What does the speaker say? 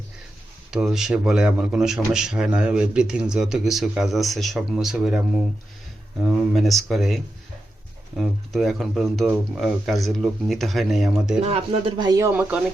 তো সে বলে আমার কোনো সমস্যা হয় না, এভরিথিং যত কিছু কাজ আছে সব মুসাবির আম্মু ম্যানেজ করে। তো এখন পর্যন্ত কাজের লোক নিতে হয় নাই আমাদের। না, আপনাদের ভাইয়াও আমাকে অনেক।